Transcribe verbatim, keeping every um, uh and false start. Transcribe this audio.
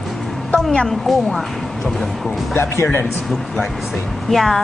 ต้มยำกุ้งอ่ะ ต้มยำกุ้ง The appearance look like the same. Yeah.